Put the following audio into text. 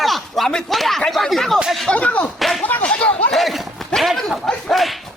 আমি খাই।